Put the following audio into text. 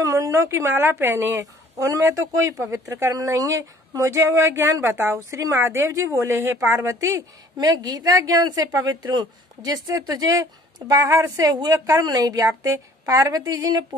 मुंडों की माला पहने हैं, उनमें तो कोई पवित्र कर्म नहीं है। मुझे वह ज्ञान बताओ। श्री महादेव जी बोले, हे पार्वती, मैं गीता ज्ञान से पवित्र हूँ, जिससे तुझे बाहर से हुए कर्म नहीं व्यापते। पार्वती जी ने।